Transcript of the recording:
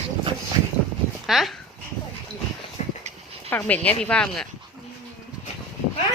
ฮะ ปากเหม็นไงพี่ฟ้ามึงอะ